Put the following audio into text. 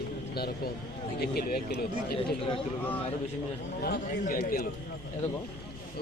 না, আরো কম। 1 kilo, 1 kilo. 1 kilo, 1 kilo আরো বেশি না, 1 কিলো। এত কম।